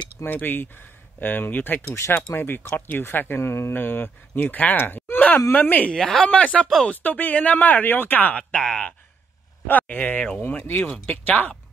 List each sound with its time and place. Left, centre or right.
0.2 s speech: left
2.0 s speech: left
2.3 s speech: left
3.7 s speech: left
5.9 s speech: centre
9.7 s speech: left
11.2 s speech: left